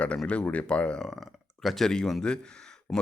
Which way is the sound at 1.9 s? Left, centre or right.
Centre.